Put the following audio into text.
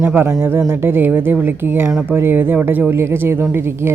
പറഞ്ഞത്. എന്നിട്ട് രേവതിയെ വിളിക്കുകയാണ്. അപ്പോൾ രേവതി അവിടെ ജോലിയൊക്കെ ചെയ്തുകൊണ്ടിരിക്കുക.